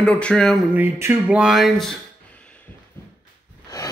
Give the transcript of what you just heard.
Window trim, we need two blinds.